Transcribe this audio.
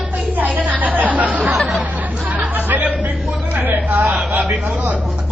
ปีนใหญ่ขนาดนั้นเลย ไม่เรียกบิ๊กฟุตตั้งแต่เด็ก บิ๊กฟุต แล้วก็